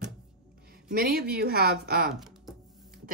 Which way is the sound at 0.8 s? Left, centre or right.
Right.